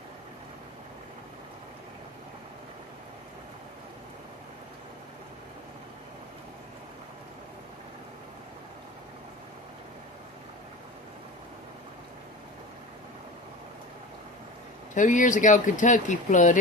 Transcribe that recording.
2 years ago, Kentucky flooded.